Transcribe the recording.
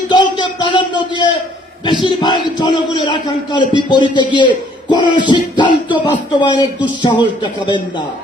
দলকে প্রাধান্য দিয়ে বেশিরভাগ জনগণের আকাঙ্ক্ষার বিপরীতে গিয়ে কোন সিদ্ধান্ত বাস্তবায়নের দুঃসাহস দেখাবেন না।